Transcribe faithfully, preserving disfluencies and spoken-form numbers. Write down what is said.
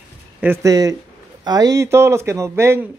Este, ahí todos los que nos ven.